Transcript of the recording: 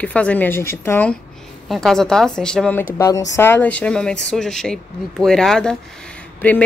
Que fazer, minha gente? Então, a casa tá assim, extremamente bagunçada, extremamente suja, cheia de empoeirada.